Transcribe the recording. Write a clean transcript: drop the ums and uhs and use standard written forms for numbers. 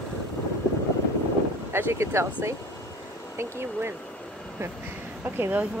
As you can tell, see? I think you win. Okay, Lily.